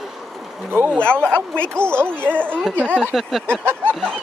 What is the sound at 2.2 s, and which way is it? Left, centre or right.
Speech, centre.